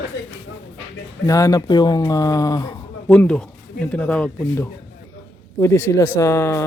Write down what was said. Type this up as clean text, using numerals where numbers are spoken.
Hinahanap ko yung pundo, yung tinatawag pundo. Pwede sila sa